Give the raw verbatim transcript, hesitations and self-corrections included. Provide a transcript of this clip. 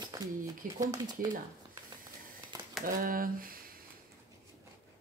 qui, qui est compliquée là. Euh...